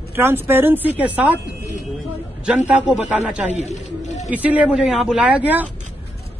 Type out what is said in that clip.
Transparency के साथ जनता को बताना चाहिए। इसीलिए मुझे यहां बुलाया गया।